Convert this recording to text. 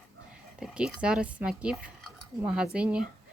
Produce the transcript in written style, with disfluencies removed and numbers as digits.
Таких зараз смаків в магазині.